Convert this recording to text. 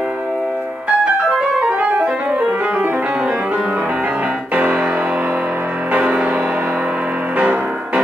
(no speech)